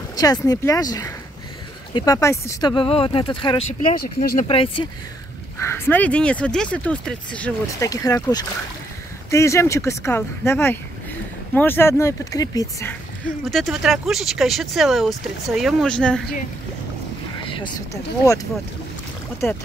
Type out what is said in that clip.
Частные пляжи. И попасть, чтобы вот на тот хороший пляжик, нужно пройти. Смотри, Денис, вот здесь вот устрицы живут в таких ракушках. Ты жемчуг искал. Давай. Можешь заодно и подкрепиться. Вот эта вот ракушечка еще целая устрица. Ее можно... Где? Сейчас вот это. Вот, вот. Вот это.